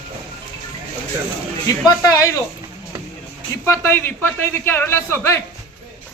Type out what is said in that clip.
25, 25, 25ಕ್ಕೆ ಎರಡಲೇಸು ಬೇಕು.